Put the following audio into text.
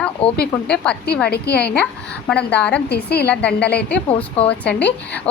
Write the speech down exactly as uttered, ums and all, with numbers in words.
ఓపిక ఉంటే పత్తి వడికి అయినా మనం దారం తీసి ఇలా దండలైతే పోసుకోవచ్చండి.